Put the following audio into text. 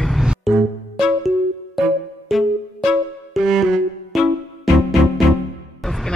Of ik een